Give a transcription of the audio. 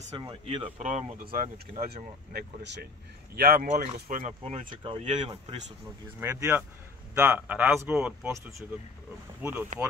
I da probamo da zajednički nađemo neko rešenje. Ja molim gospodina Paunovića kao jedinog prisutnog iz medija da razgovor, pošto će da bude otvoren,